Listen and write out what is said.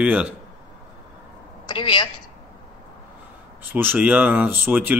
Привет. Привет. Слушай, я свой